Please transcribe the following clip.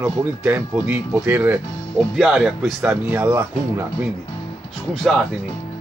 con il tempo di poter ovviare a questa mia lacuna, quindi scusatemi.